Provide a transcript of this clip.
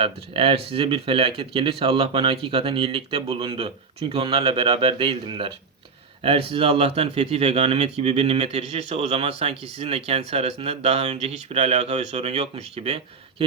Eğer size bir felaket gelirse Allah bana hakikaten iyilikte bulundu. Çünkü onlarla beraber değildim der. Eğer size Allah'tan fetih ve ganimet gibi bir nimet erişirse o zaman sanki sizinle kendisi arasında daha önce hiçbir alaka ve sorun yokmuş gibi.